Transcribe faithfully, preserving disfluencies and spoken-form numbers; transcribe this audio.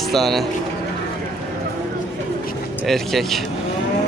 Tane. Erkek.